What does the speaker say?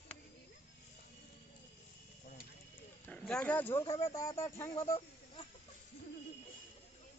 যা যা ঝোল খাবে তা তা ঠ্যাং বাদো।